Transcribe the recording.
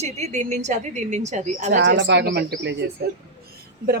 ఇది, దీని నుంచి అది, దీని నుంచి అది, అలా చాలా బాగా మల్టిప్లై చేశారు.